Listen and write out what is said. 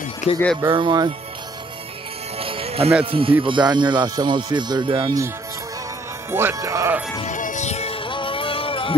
Kick it, burn one. I met some people down here last time. We'll see if they're down here. What up?